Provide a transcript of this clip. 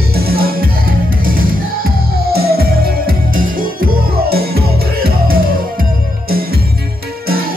Futuro nutrido.